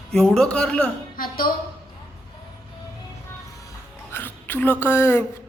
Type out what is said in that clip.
एवढं कारलं? हा तो. अरे तुला काय?